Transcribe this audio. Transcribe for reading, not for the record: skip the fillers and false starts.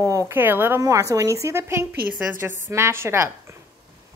Okay, a little more. So when you see the pink pieces, just smash it up.